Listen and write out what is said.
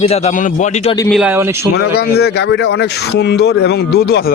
দাদা মানে বডি টডি মিলায় অনেক সুন্দর। মনে করেন যে গাভীটা অনেক সুন্দর এবং দুধও আছে।